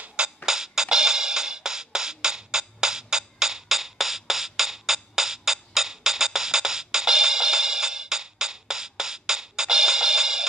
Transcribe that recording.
(no speech)